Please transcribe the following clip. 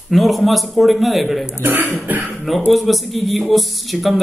نور خو ما څه coding نه دی کړی کنه. نو اوس به څه کېږي؟ اوس چې کوم.